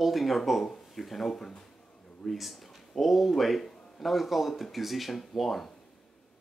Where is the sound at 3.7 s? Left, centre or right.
Left.